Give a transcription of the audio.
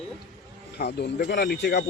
हाँ, दोनों देखो ना, नीचे का।